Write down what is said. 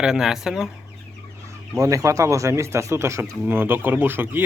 Перенесено, бо не хватало вже місця суто, щоб до кормушок.